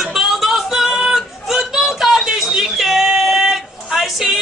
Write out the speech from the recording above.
Futbol dostluk, futbol kardeşlikte. Her şeyi.